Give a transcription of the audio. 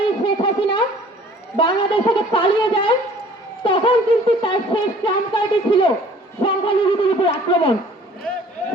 শেখ হাসিনা বাংলাদেশ থেকে পালিয়ে যায়, তখন কিন্তু তার শেষ ট্রাম্প কার্ডই ছিল সংখ্যালঘুদের উপর আক্রমণ।